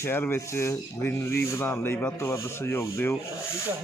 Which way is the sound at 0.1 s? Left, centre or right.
Left.